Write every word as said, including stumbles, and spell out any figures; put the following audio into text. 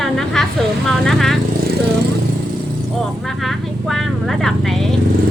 นะคะ เสริมเอานะคะ เสริม ออกนะคะ ให้กว้างระดับไหน